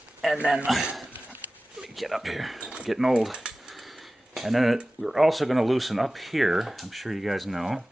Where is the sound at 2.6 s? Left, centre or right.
Centre.